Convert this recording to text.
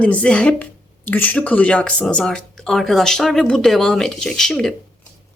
Kendinizi hep güçlü kılacaksınız arkadaşlar ve bu devam edecek. Şimdi.